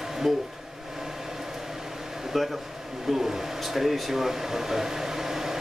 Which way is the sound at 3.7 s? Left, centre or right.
Centre.